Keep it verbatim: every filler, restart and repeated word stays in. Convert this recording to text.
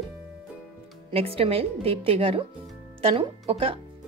Next mail Deepti గారు. తను ఒక